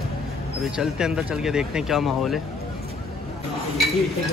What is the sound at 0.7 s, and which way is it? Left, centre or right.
Speech, centre.